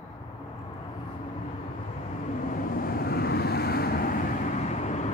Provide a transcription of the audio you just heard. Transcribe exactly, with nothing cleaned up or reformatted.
(no speech)